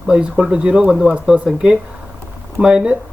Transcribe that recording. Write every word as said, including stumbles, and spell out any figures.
Is equal to zero ಒಂದು ವಾಸ್ತವ ಸಂಖ್ಯೆ. ಮೈನಸ್.